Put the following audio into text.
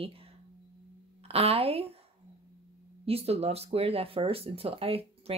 I used to love squares at first until I ran